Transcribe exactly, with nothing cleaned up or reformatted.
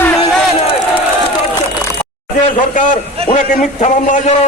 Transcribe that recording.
সরকার ওনাকে মিথ্যা মামলায় জড়ানো।